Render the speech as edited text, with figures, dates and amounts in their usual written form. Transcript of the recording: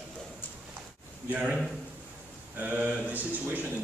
Gary, the situation in